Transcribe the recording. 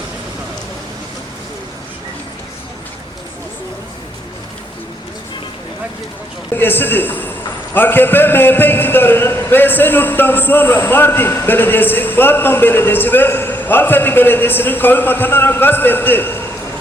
Bölgesidir. AKP, MHP iktidarının ve Esenyurt'tan sonra Mardin Belediyesi, Batman Belediyesi ve Halfeti Belediyesi'nin kayyum atanarak gasp etti.